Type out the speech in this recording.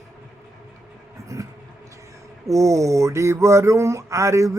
ஓடி வரும் அருவி.